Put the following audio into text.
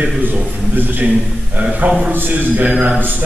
Papers or from visiting conferences and going around the